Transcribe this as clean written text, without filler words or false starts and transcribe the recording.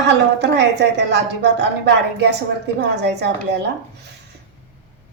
हलवत राहायचं आहे त्याला अजिबात आणि बारीक गॅसवरती भाजायचं आपल्याला.